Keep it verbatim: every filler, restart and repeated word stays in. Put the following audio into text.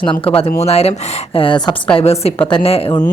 നമുക്ക് പതിമൂന്നായിരം സബ്സ്ക്രൈബേഴ്സ് ഇപ്പം തന്നെ ഉണ്ട്.